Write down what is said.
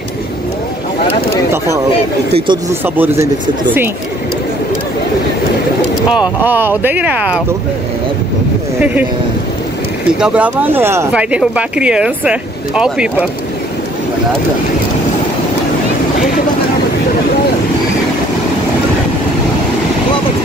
Tá falando, tem todos os sabores ainda que você trouxe. Sim. Ó, ó, o degrau. Tô vendo, tô vendo. Fica brava, não. Vai derrubar a criança. Ó o pipa. Nada.